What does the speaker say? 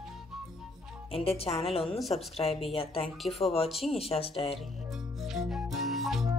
എന്റെ ചാനൽ ഒന്ന് സബ്സ്ക്രൈബ് ചെയ്യുക. Thank you for watching Isha's Diary.